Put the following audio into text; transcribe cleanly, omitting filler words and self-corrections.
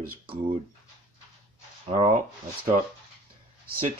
Is good. Alright, it's got citrus.